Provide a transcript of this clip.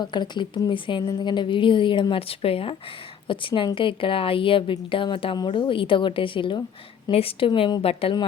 అక్కడ clip miss అయింది, ఎందుకంటే వీడియో తీయడం మర్చిపోయా. వచ్చినాక ఇక్కడ అయ్య బిడ్డ మా తమ్ముడు ఈత కొట్టేసిళ్ళు. నెక్స్ట్ మేము బట్టలు.